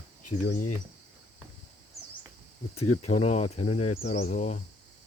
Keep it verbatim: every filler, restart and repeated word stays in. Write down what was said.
주변이 어떻게 변화되느냐에 따라서.